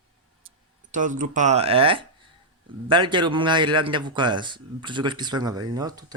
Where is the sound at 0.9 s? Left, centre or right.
Right.